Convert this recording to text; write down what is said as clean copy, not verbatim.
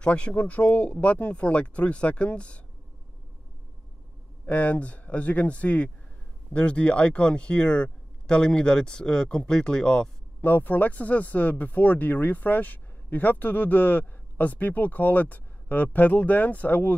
Traction control button for like 3 seconds. And as you can see, there's the icon here telling me that it's completely off. Now for Lexuses before the refresh, you have to do the, as people call it, pedal dance. I will